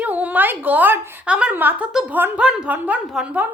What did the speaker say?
ও মাই god, আমার মাথা তো von von von von von von.